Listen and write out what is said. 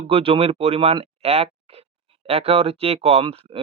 জমির পরিমাণ 1 একরের চেয়ে কম।